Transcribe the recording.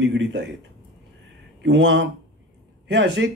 निगडीत आहेत. किंवा हे असे.